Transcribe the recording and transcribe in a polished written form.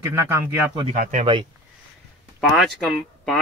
कितना काम किया आपको दिखाते हैं भाई। पांच